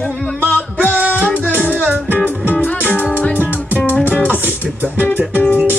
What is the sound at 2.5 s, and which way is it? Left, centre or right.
Music, left.